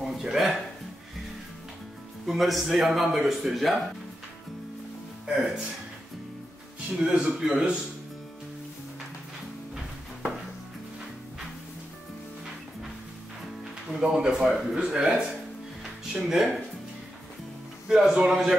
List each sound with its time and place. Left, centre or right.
0.2 s speech: centre
2.2 s speech: centre
5.2 s speech: centre
7.0 s speech: centre
13.8 s speech: centre
17.8 s speech: centre